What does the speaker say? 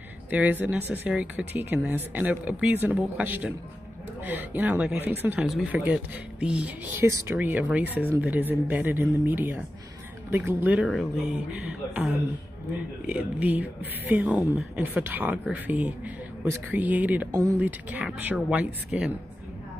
There is a necessary critique in this and a reasonable question. You know, like, I think sometimes we forget the history of racism that is embedded in the media. Like, literally, the film and photography was created only to capture white skin.